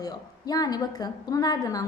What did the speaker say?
Yani bakın bunu nereden